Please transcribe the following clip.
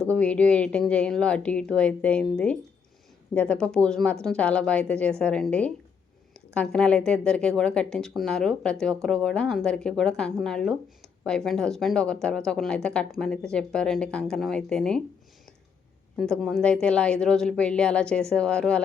Video editing చేయడంలో అటు ఇటు అయితే అయింది. ఇదే తప్ప పూజ మాత్రం చాలా బాగా అయితే చేశారండి. కంకణాలు అయితే ఇద్దరికి కూడా కట్టించుకున్నారు. ప్రతి ఒక్కరు కూడా అందరికీ కూడా కంకణాలు wife and husband ఒకరి తర్వాత ఒకరిని అయితే కట్టమని అయితే చెప్పారండి కంకణం అయితేని. ఇంతకు ముందు అయితే ఇలా 5 రోజులు పెళ్ళి అలా చేసేవారు.